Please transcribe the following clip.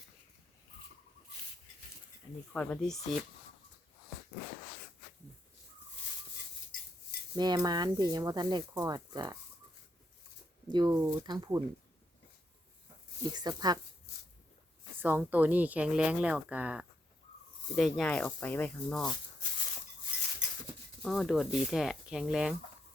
อันนี้คลอดวันที่ 10 แม่ม้านที่ยังบ่ทันได้คลอดก็อยู่ทั้งพุ่น อีกสักพักสองตัวนี้แข็งแรงแล้วก็จะได้ย้ายออกไปไว้ข้างนอก อ้อโดดดีแท้แข็งแรง